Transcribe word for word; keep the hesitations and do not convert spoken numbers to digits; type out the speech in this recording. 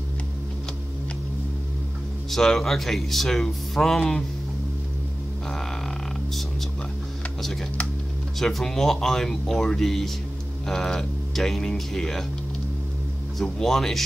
So, okay, so from... Uh, sun's up there. That's okay. So from what I'm already uh, gaining here, the one issue